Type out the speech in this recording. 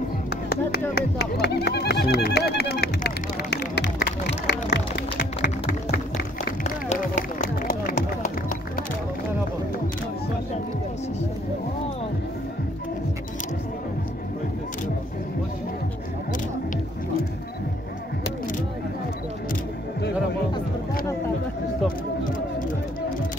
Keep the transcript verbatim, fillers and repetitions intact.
Şimdi.